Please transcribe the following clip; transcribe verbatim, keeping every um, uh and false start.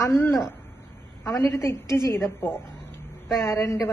അന്ന് അവനൊരു തെറ്റ് ചെയ്തപ്പോൾ പേരന്റ്.